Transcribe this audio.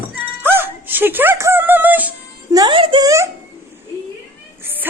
Hah, şeker kalmamış. Nerede?